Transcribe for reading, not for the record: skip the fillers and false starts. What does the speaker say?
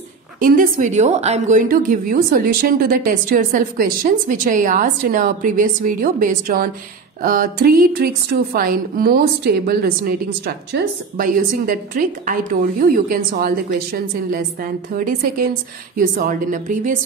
In this video, I am going to give you solution to the test yourself questions which I asked in a previous video based on three tricks to find most stable resonating structures. By using that trick, I told you you can solve the questions in less than 30 seconds. You solved in a previous